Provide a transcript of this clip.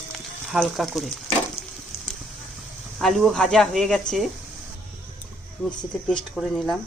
হালকা করে। আলুও ভাজা হয়ে গেছে, মিক্সিতে পেস্ট করে নিলাম।